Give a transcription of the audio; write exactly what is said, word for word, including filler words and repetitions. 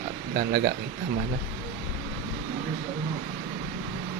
At lagaki, tama na.